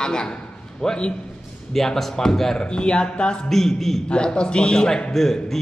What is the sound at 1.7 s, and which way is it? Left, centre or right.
Speech, centre.